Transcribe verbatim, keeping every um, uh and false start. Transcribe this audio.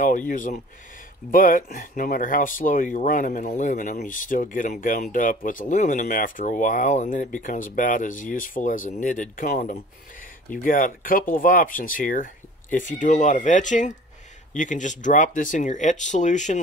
All use them. But no matter how slow you run them in aluminum, you still get them gummed up with aluminum after a while, and then it becomes about as useful as a knitted condom. You've got a couple of options here. If you do a lot of etching, you can just drop this in your etch solution.